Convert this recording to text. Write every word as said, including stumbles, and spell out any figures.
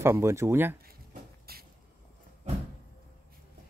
Phẩm vườn chú nhé.